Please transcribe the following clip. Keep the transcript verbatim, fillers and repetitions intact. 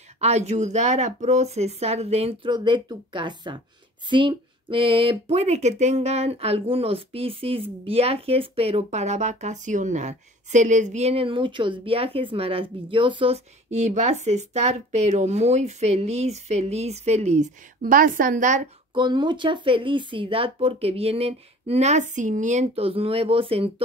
Ayudar a procesar dentro de tu casa, ¿sí? Eh, puede que tengan algunos Piscis viajes, pero para vacacionar. Se les vienen muchos viajes maravillosos y vas a estar pero muy feliz, feliz, feliz. Vas a andar con mucha felicidad porque vienen nacimientos nuevos en